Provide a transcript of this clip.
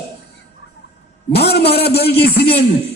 Marmara bölgesinin.